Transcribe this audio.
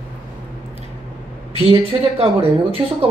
B의 최대값을 M이고 최소값을.